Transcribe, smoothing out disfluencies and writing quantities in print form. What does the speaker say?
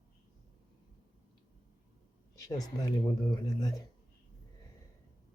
Зараз далі буду оглядати.